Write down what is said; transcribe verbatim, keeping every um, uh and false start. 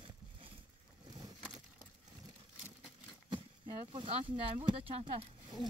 نه پرس آنچه نرم بود چند تر.